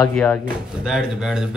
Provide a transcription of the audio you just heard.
आ गया, आ गया। तो बैठ जाओ, बैठ जाओ।